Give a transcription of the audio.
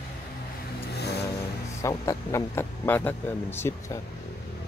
6 tấc, 5 tấc, 3 tấc mình ship cho.